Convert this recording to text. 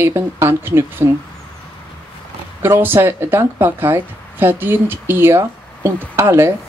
Leben anknüpfen. Große Dankbarkeit verdient ihr und alle,